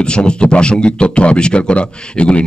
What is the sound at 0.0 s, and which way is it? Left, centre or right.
Speech, left.